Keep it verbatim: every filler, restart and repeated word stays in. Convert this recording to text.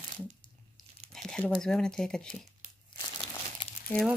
واحد الحلوة زوينة حتى هي كتجي. ايوا.